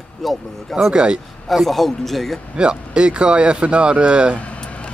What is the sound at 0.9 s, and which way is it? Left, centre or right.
Speech, right.